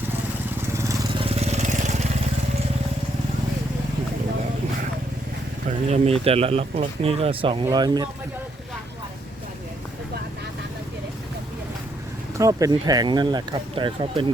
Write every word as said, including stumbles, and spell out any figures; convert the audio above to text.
จะมีแต่ละล็อกล็อกนี่ก็สองร้อยเมตร ก็เป็นแผงนั่นแหละครับ แต่เขาเป็น